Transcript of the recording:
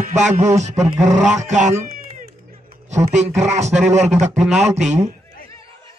Bagus pergerakan, shooting keras dari luar kotak penalti.